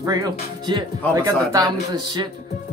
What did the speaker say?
Real, yeah. I got the diamonds and shit.